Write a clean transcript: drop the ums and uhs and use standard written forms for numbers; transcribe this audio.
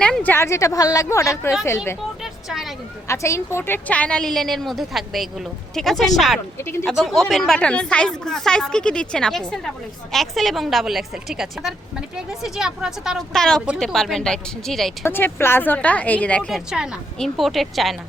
নেন, যার যেটা ভালো লাগবে অর্ডার করে ফেলবে। ইম্পোর্টেড চায়না কিন্তু। আচ্ছা, ইম্পোর্টেড চায়না লিলেনের মধ্যে থাকবে এগুলো, ঠিক আছে? shirt Open button, এটা কিন্তু ইচ্ছে করলে এবং open button. Size কি কি দিচ্ছেন আপু? XL, double XL. XL এবং ডাবল এক্সেল, ঠিক আছে। মানে প্রেগন্যান্সি যে আপুর আছে তারাও তারাও পড়তে পারবেন, রাইট, জি রাইট। হচ্ছে প্লাজোটা, এই যে দেখেন। চায়না। Imported China.